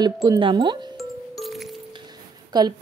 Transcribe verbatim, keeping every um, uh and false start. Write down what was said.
కలుపుకుందాము. కలుపు.